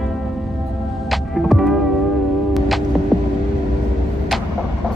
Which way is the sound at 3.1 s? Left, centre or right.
Centre.